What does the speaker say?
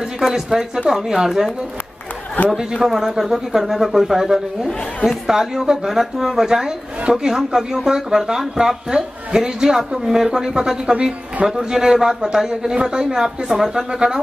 Surgical strike से तो हम ही हार जाएंगे। मोदी जी को मना कर दो कि करने का कोई फायदा नहीं है। इस तालियों को घनत्व में बजाएं, क्योंकि हम कवियों को एक वरदान प्राप्त है। गिरीश जी, आपको मेरे को नहीं पता कि कभी मधुर जी ने ये बात बताई है कि नहीं बताई, मैं आपके समर्थन में खड़ा हूँ।